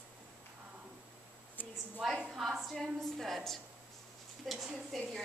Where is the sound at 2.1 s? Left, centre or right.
Centre.